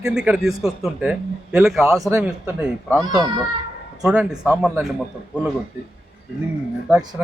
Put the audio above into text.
కింద ఇక్కడ తీసుకొస్తుంటే వీళ్ళకి ఆశ్రయం ఇస్తున్న ఈ ప్రాంతంలో చూడండి, సామాన్లన్నీ మొత్తం కూలగొట్టి బిల్డింగ్ నిర్దాక్షిణ్యంగా.